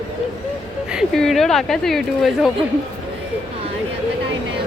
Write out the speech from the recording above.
Video टाकायचा यूट्यूबवर झोपून. आणि आता काय नाही.